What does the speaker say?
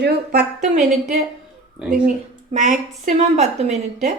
ഒരു 10 minute, maximum 10 minute.